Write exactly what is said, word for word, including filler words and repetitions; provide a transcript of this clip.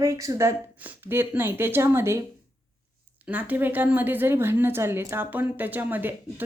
सुद्धा देत नाही. त्याच्यामध्ये नातेवाईकांमध्ये जरी भांडणं चालले तर आपण त्याच्यामध्ये.